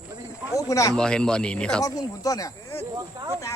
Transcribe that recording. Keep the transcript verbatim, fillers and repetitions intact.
โอ้คุณ เห็นบ่เห็นบ่นี่นี่ครับ ไปฮอดพุ่นผุนต้นเนี่ย